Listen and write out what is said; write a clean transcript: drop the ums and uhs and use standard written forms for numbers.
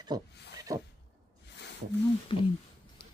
Ну, блин.